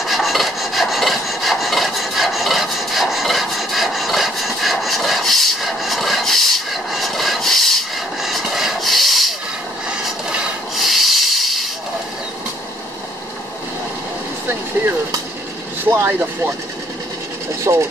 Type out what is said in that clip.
These things here slide a foot, and so